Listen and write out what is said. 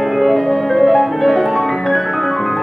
(no speech)